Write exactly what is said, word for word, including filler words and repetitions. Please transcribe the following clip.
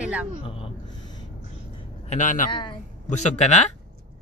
Lang. Oo. Ano anak? Busog ka na?